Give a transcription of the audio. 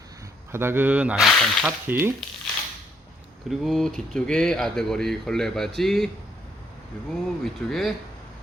바닥은 아연판 4T, 그리고 뒤쪽에 아대걸이 걸레바지, 그리고 위쪽에